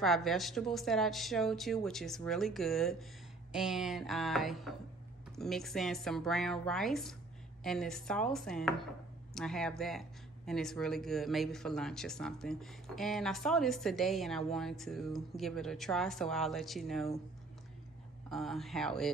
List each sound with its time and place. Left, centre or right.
0.0 s speech: centre
18.3 s speech: centre